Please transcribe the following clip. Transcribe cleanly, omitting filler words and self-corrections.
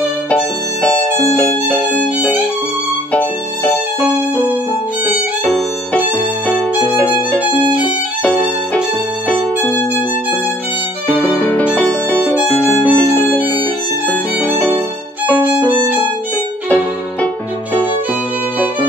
(no speech)